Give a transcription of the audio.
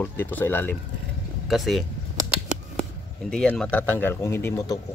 Dito sa ilalim. Kasi hindi yan matatanggal kung hindi mo to.